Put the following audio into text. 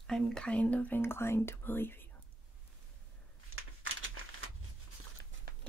I'm kind of inclined to believe you.